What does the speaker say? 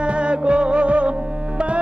Ego.